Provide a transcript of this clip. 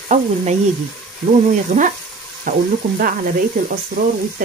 أول ما يجي لونه يغمق هقول لكم بقى على بقية الأسرار.